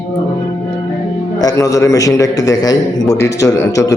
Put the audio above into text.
এক নজরে মেশিনটা একটু দেখাই। বডির চতুর্।